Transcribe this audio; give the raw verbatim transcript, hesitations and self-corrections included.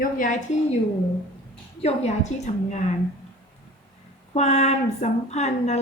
ยกย้ายที่อยู่ โยกย้ายที่ทำงาน ความสัมพันธ์